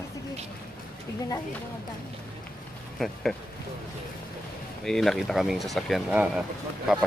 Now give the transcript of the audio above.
Tignan natin kung magkano. May nakita kaming sasakyan.